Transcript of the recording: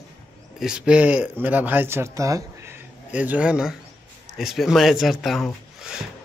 इस पे मेरा भाई चढ़ता है, ये जो है ना इस पे मैं चढ़ता हूँ।